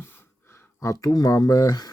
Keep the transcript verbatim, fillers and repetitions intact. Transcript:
A tu mamy.